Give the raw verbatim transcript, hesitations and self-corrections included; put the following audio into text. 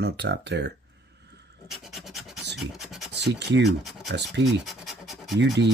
Up top there. Let's see. C Q S P U D.